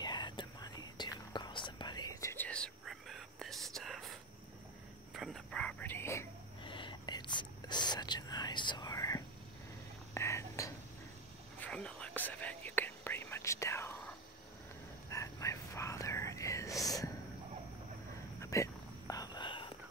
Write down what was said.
Had the money to call somebody to just remove this stuff from the property. It's such an eyesore, and from the looks of it, you can pretty much tell that my father is a bit of a